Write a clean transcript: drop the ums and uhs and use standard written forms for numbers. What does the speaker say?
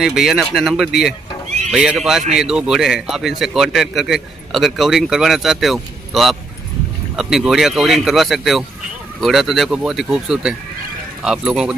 भैया ने अपने नंबर दिए, भैया के पास में ये दो घोड़े हैं, आप इनसे कांटेक्ट करके अगर कवरिंग करवाना चाहते हो तो आप अपनी घोड़ियाँ कवरिंग करवा सकते हो। घोड़ा तो देखो बहुत ही खूबसूरत है, आप लोगों को।